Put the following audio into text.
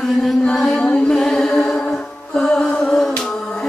Nightmare.